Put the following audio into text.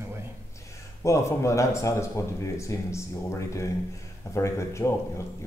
Away. Well, from an outsider's point of view, it seems you're already doing a very good job.